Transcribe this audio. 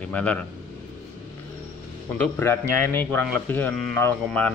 Untuk beratnya ini kurang lebih 0,6